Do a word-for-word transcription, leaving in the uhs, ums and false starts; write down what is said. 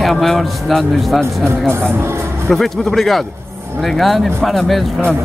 É a maior cidade do estado de Santa Catarina. Prefeito, muito obrigado. Obrigado e parabéns pela